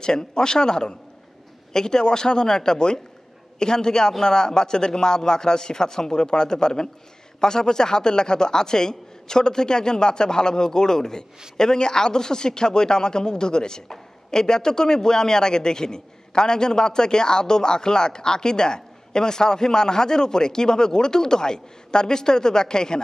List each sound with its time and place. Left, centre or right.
0.0 s a man's voice: left